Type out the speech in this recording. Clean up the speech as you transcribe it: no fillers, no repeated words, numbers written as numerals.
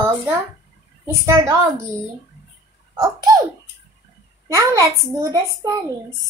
Mr. Doggy. Okay, now let's do the spellings.